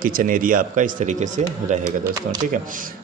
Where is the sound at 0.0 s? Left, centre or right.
Right.